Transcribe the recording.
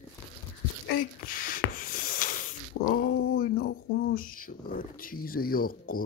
وای ناخوناش چقدر تیزه یا.